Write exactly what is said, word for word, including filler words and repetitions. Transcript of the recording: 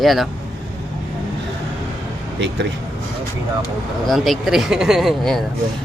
Ayan, oh. Take three. Hanggang take three. Ayan, oh.